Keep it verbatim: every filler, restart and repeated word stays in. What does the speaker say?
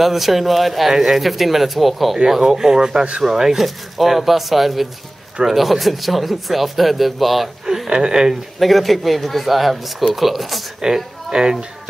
Another train ride and, And- and- fifteen minutes walk home. Yeah, or, or a bus ride. Or a bus ride with, with Drunk. all the drunks after the bar. And, and They're gonna pick me because I have the school clothes. and and.